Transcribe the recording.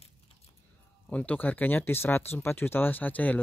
Untuk harganya di 104 juta saja ya lur.